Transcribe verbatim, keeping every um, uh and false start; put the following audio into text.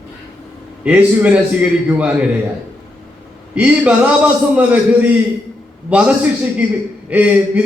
യേശുവിനെ സ്വീകരിക്കുവാനിടയായി. ഈ ബറാബാസ് എന്ന വ്യക്തി വധശിക്ഷയ്ക്ക്.